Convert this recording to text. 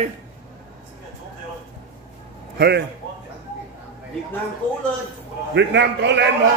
Hey. Việt Nam cố lên. Việt Nam cố lên.